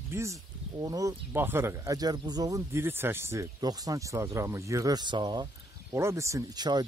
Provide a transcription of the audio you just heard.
Biz onu baxırıq. Əgər buzovun diri çəkisi 90 kiloqramı yığırsa, ola bilsin 2 ay.